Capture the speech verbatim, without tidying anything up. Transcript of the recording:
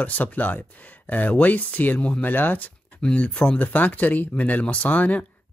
Supply. Waste هي المهملات من from the factory، من المصانع.